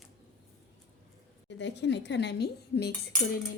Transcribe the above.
দেখেন এখানে আমি মিক্স করে নিলাম।